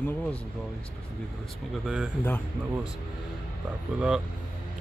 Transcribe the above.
Na vozu dole ispred, videli smo ga da je na vozu. Tako da.